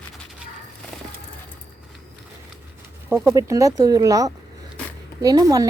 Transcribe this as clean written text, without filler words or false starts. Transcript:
Cocopeat இருந்தால் தூவி விடலாம், இல்லைன்னா மண்.